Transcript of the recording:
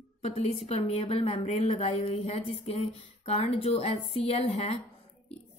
पतली सी permeable membrane लगाई हुई है, जिसके कारण जो Cl है।